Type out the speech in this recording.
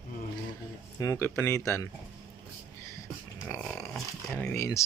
Mo kay panitan. Oh, kaya ni.